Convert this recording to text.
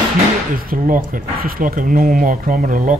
Here is to lock it. It's just like a normal micrometer lock.